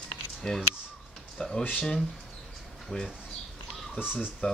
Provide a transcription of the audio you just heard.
Is the ocean with, this is the